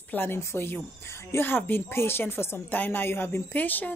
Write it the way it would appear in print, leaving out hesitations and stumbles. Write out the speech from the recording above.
Planning for you. You have been patient for some time now. You have been patient.